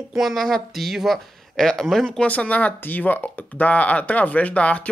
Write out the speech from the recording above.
Com a narrativa, mesmo com essa narrativa através da arte.